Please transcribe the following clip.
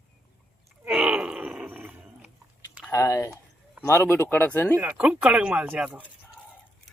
હા, મારું બેટું કડક છે નહીં? ખૂબ કડક માલ છે આ તો.